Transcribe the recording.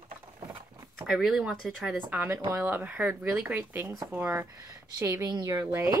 I really want to try this almond oil. I've heard really great things for shaving your legs.